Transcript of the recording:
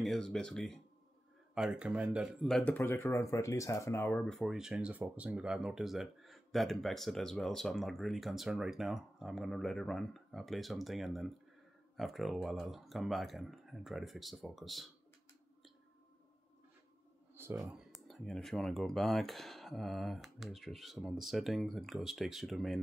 Is basically, I recommend that let the projector run for at least half an hour before you change the focusing, because I've noticed that that impacts it as well. So I'm not really concerned right now. I'm going to let it run, I'll play something, and then after a while I'll come back and try to fix the focus. So again, if you want to go back, there's just some of the settings. It takes you to main.